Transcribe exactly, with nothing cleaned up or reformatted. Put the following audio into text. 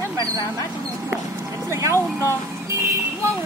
没得，那就弄，这要呢？